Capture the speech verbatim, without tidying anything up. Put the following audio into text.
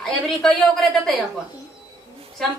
Ebury कहियो ओकरे देतै अपन। से हम।